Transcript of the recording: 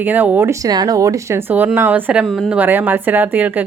ഓഡിഷനാണ്. Audition സുവർണ അവസരം എന്ന് പറയാം. മത്സരാർത്ഥികൾക്ക്.